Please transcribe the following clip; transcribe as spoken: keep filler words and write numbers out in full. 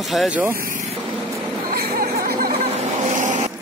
가야죠.